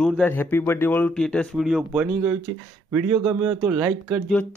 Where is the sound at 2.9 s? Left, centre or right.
Right.